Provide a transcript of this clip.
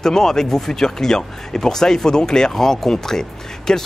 Avec vos futurs clients. Et pour ça, il faut donc les rencontrer. Quels